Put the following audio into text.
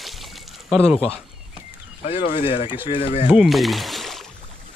Guardalo qua. Faglielo vedere che si vede bene. Boom baby.